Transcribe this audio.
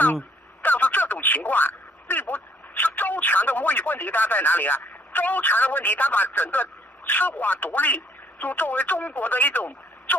但是这种情况并不是周强的问题，他在哪里啊？周强的问题，他把整个司法独立就作为中国的一种。